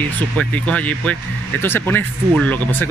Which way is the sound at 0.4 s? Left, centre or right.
Centre.